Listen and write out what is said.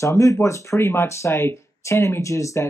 So a mood board is pretty much, say, 10 images that